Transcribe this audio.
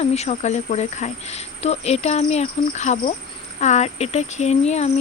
আমি সকালে করে খাই। তো এটা আমি এখন খাবো, আর এটা খেয়ে নিয়ে আমি।